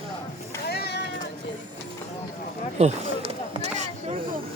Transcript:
Oh.